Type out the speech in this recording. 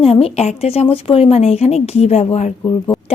আমি 1 চা চামচ পরিমাণে এখানে ঘি ব্যবহার করব।